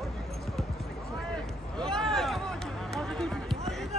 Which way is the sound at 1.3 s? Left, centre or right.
Centre.